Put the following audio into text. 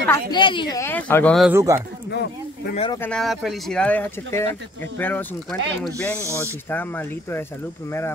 Le dije eso. Algodón de azúcar. No, primero que nada, felicidades HT. Espero se encuentre muy bien o si está malito de salud, primera.